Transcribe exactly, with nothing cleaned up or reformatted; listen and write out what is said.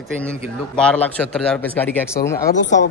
Engine की look. बारह लाख चौहत्तर हजार रुपये इस गाड़ी का एक्स शोरूम है। अगर दोस्तों आप।